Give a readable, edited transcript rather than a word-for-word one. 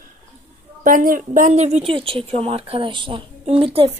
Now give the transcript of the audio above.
Ben de video çekiyorum arkadaşlar. Ümit Efe.